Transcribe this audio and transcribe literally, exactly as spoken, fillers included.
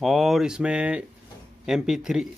और इसमें M P three.